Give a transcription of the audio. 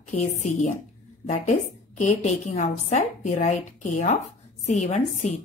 KCN. That is, K taking outside, we write K of C1, C2.